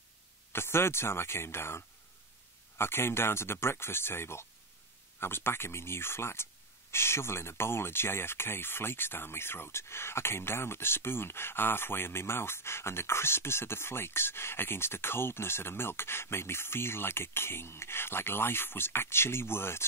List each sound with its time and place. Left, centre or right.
0.5 s speech: left